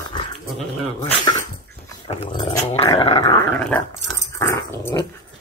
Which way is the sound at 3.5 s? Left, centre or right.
Centre.